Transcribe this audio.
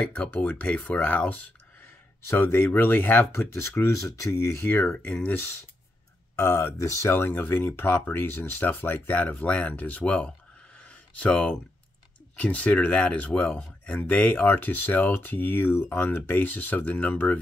Couple would pay for a house. So they really have put the screws to you here in this, the selling of any properties and stuff like that of land as well. So consider that as well. And they are to sell to you on the basis of the number of